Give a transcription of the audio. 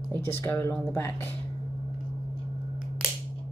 They just go along the back.